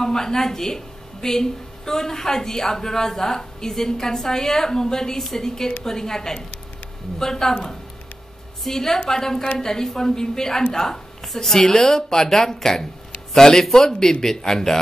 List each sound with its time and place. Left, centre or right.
0.0 s a woman's voice: centre